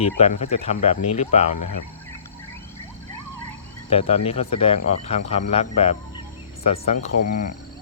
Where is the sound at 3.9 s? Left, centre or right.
Centre.